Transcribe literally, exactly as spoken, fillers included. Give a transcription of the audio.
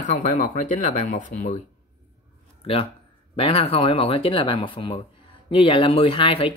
không phẩy một nó chính là bằng một phần mười. Được không? Bản thân không phẩy một nó chính là bằng một phần mười. Như vậy là mười hai phẩy.